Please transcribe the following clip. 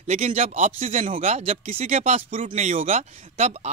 लेकिन जब off season होगा, जब किसी के पास फ्रूट नहीं होगा, तब।